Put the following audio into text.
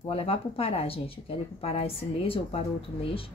Vou levar pro Pará, gente. Eu quero ir pro Pará esse mês ou para outro mês.